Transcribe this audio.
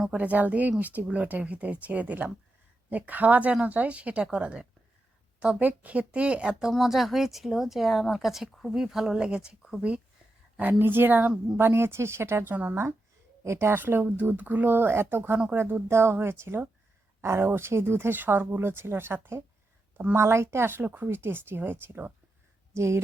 করে জাল দিয়ে এই মিষ্টিগুলো এটার ভিতরে ছেড়ে দিলাম, যে খাওয়া যেন যায় সেটা করা যায়। তবে খেতে এত মজা হয়েছিল যে আমার কাছে খুবই ভালো লেগেছে, খুবই। নিজেরা বানিয়েছি সেটার জন্য না, এটা আসলে দুধগুলো এত ঘন করে দুধ দেওয়া হয়েছিল, আর ও সেই দুধের সরগুলো ছিল সাথে, তো মালাইটা আসলে খুবই টেস্টি হয়েছিল। যে।